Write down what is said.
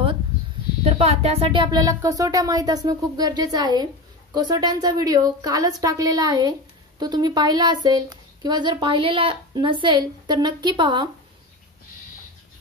आहोत. तर पहा, त्यासाठी आपल्याला कसोट्या माहीत असणं खूप गरजेचं आहे. कसोट्यांचा व्हिडिओ कालच टाकलेला आहे, तो तुम्ही पाहिला असेल किंवा जर पाहिलेला नसेल तर नक्की पहा.